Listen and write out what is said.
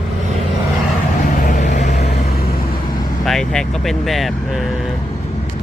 ไฟแท็กก็เป็นแบบ